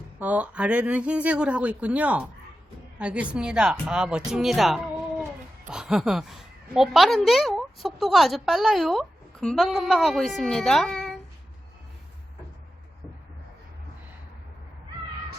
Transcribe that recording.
아래는 흰색으로 하고 있군요. 알겠습니다. 아, 멋집니다. 빠른데? 속도가 아주 빨라요. 금방금방 하고 있습니다.